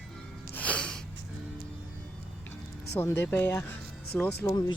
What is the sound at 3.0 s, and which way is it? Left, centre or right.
Speech, left.